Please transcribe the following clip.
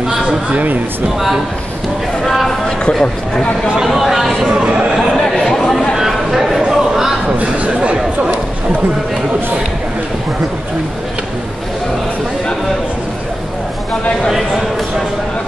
Any is quite artistic.